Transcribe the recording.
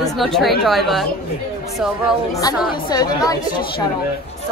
There's no train driver, so we're all And also the lights just shut off.